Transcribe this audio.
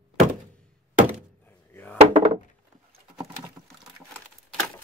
There we go.